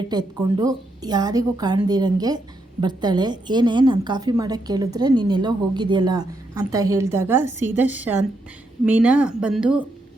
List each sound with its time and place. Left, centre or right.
0.1 s a woman's voice: centre